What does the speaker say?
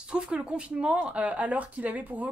Je trouve que le confinement, alors qu'il avait pour